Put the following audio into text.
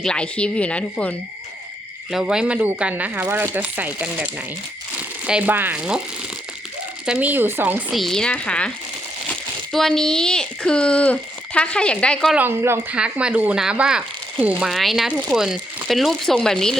หลายคลิปอยู่นะทุกคน เราไว้มาดูกันนะคะ ว่าเราจะใส่กันแบบไหน ได้บ้างเนาะ จะมีอยู่สองสีนะคะ ตัวนี้คือถ้าใครอยากได้ก็ลองทักมาดูนะว่าหูไม้นะทุกคนเป็นรูปทรงแบบนี้